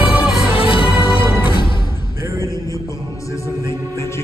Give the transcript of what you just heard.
Buried in your bones is an ache that you.